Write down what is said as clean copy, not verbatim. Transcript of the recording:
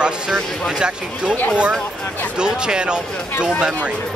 Processor. It's actually dual core, dual channel, dual memory.